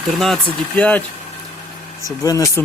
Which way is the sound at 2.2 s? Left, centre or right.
Left.